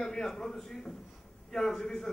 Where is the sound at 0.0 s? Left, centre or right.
Centre.